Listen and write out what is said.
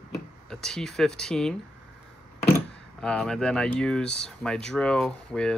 A T15, and then I use my drill with